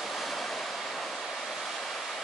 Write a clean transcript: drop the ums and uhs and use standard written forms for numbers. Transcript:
(no speech)